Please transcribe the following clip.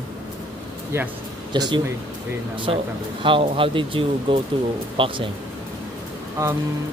Yes. Just you? Me in So my family. How did you go to boxing?